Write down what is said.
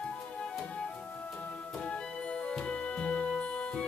(no speech)